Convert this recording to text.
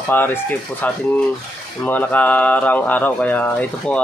Pa-rescue po sa atin yung mga nakaraang araw. Kaya ito po.